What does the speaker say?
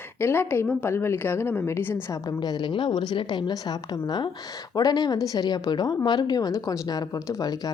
எல்லா டைமும் பல்வலிக்காக நம்ம மெடிசன் சாப்பிட முடியாது இல்லைங்களா? ஒரு சில டைமில் சாப்பிட்டோம்னா உடனே வந்து சரியாக போயிடும். மறுபடியும் வந்து கொஞ்சம் நேரம் பொறுத்து வலிக்க.